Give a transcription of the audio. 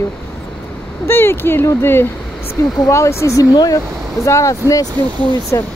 Деякі люди спілкувалися зі мною, зараз не спілкуються.